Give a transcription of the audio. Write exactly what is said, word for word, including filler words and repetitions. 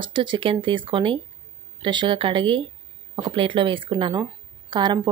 First chicken తీసుకొని ఫ్రెష్గా కడిగి ఒక ప్లేట్లో వేసుకున్నాను. కారం.